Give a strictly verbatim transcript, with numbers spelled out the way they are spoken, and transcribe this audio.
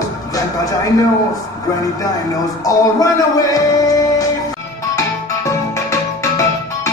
Grandpa Dinos, Granny Dinos, all run away.